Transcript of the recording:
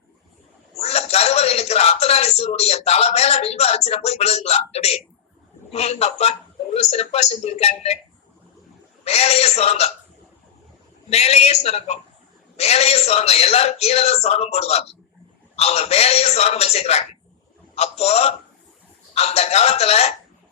உள்ள கருவறையில் இருக்கிற அர்த்தநாரீஸ்வரருடைய தலை மேல வில்வ அர்ச்சனை போய் விழுகுங்களா? எப்படி? அப்பா எவ்வளவு சிறப்பா செஞ்சிருக்காங்க. மேலேயே சுரங்கம், மேலேயே சுரங்கம், மேலேயே சுரங்கம். எல்லாரும் கீழே தான் சுரங்கம் போடுவாங்க, அவங்க மேலேயே சுரங்கம் வச்சிருக்கிறாங்க. அப்போ அந்த காலத்துல